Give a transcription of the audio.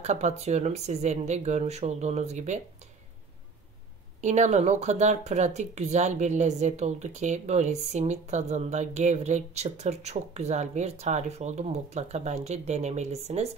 Kapatıyorum, sizlerin de görmüş olduğunuz gibi. İnanın o kadar pratik güzel bir lezzet oldu ki böyle simit tadında gevrek, çıtır çok güzel bir tarif oldu. Mutlaka bence denemelisiniz.